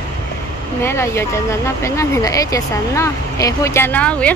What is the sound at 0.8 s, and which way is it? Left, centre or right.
Speech, centre.